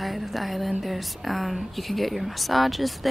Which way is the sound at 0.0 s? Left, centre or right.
Centre.